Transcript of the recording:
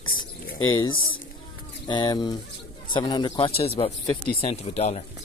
Is 700 kwacha is about 50 cents of a dollar.